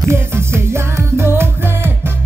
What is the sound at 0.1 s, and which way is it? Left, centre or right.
Music, right.